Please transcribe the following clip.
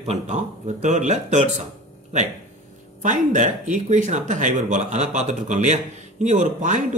பண்ணிட்டோம். இப்போ தேர்டில் third sum, right? Find the equation of the hyperbola. அதான் பார்த்துட்டு இருக்கோம் இல்லையா? இங்கே ஒரு பாயிண்ட்.